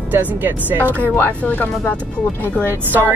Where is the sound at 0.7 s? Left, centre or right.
Left.